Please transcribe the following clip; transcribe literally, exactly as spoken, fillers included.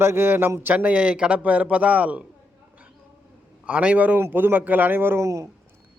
பிறகு நம் சென்னையை கடப்ப இருப்பதால் அனைவரும், பொதுமக்கள் அனைவரும்.